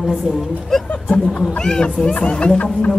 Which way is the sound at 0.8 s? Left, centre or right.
Left.